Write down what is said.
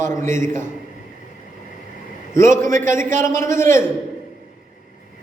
లేదిక. లోకం యొక్క అధికారం మన మీద లేదు.